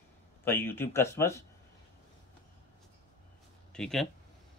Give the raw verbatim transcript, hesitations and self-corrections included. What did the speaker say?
For YouTube customers, ठीक है।